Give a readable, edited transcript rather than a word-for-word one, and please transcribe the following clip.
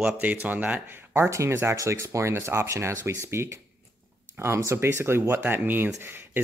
Updates on that. Our team is actually exploring this option as we speak. So basically what that means is